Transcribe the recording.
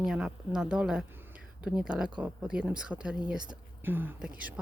Na dole, tu niedaleko pod jednym z hoteli jest taki